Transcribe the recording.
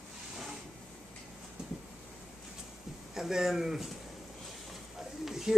And then here.